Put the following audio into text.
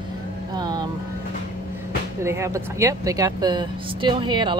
Do they have the, yep, they got the steelhead. I